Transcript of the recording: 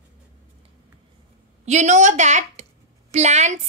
You know that plant